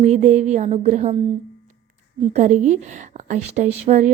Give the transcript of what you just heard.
లక్ష్మీదేవి అనుగ్రహం కరిగి అష్టైశ్వర్య.